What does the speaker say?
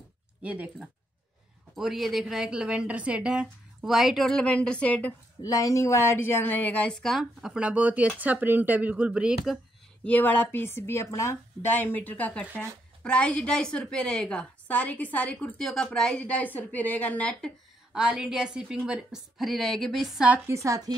ये देखना। और ये देखना एक लेवेंडर शेड है, वाइट और lavender shade, lining वाला डिजाइन रहेगा इसका अपना, बहुत ही अच्छा प्रिंट है, बिल्कुल बारीक। ये वाला पीस भी अपना 2.5 मीटर का कट है। प्राइस 250 रुपये रहेगा, सारी की सारी कुर्तियों का प्राइस 250 रुपये रहेगा net. All India shipping free रहेगी भाई, साथ के साथ ही।